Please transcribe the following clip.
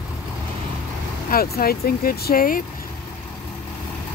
Outside's in good shape.